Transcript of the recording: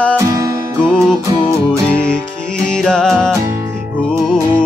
Gukurikira.